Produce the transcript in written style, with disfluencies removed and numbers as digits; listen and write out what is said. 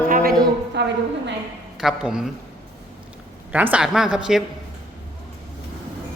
พาไปดูข้างใน ครับผม ร้านสะอาดมากครับเชฟ